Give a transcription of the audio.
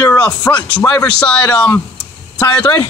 Your front driver's side tire thread.